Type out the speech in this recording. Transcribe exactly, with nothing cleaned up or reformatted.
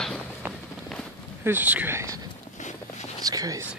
It's just crazy. It's crazy.